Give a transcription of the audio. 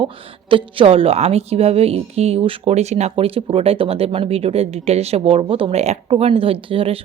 তো চলো, আমি কীভাবে কী ইউজ করেছি না করেছি পুরোটাই তোমাদের মানে ভিডিওটা ডিটেলসে বলবো, তোমরা একটুখানি ধৈর্য ধরে।